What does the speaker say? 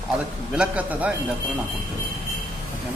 அதுக்கு விளக்கத்தை தான் இந்த இடத்துல நான் கொடுத்துருக்கேன். ஓகேங்களா?